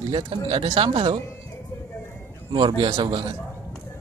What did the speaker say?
Dilihat kan nggak ada sampah tuh. Luar biasa banget.